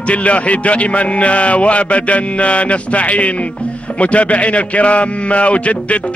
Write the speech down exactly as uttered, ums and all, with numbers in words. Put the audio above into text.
الله دائما وابدا نستعين. متابعينا الكرام، أجدد.